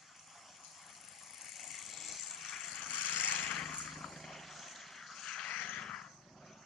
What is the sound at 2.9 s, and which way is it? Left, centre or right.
Vehicle, left.